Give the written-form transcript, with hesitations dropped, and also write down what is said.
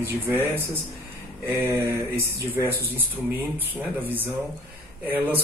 Diversas, esses diversos instrumentos, né, da visão, elas